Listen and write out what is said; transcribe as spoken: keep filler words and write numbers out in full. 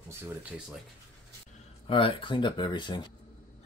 We'll see what it tastes like. All right, cleaned up everything.